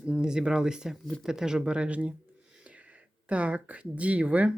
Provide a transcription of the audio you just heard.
зібралися, будьте теж обережні. Так, діви.